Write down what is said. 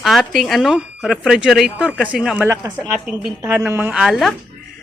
Ating ano, refrigerator kasi nga malakas ang ating bintahan ng mga alak.